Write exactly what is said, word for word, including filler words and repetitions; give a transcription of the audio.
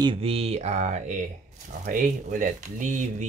V A E. Okay? Ulit. L V.